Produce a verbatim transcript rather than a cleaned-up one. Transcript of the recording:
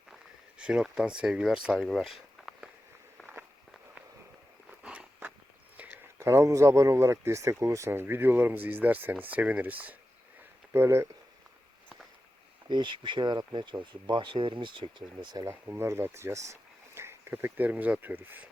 Sinop'tan sevgiler, saygılar. Kanalımıza abone olarak destek olursanız, videolarımızı izlerseniz seviniriz. Böyle değişik bir şeyler atmaya çalışıyoruz. Bahçelerimizi çekeceğiz mesela. Bunları da atacağız. Köpeklerimizi atıyoruz.